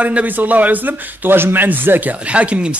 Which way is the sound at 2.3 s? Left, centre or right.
Right.